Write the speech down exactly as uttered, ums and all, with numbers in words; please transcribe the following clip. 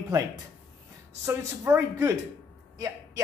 Plate. So it's very good. Yeah, yeah.